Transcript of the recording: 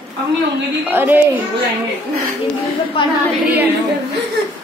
अब नहीं होंगे दीदी। अरे इनकी पार्टी चल रही है।